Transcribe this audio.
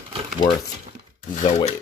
Worth the wait.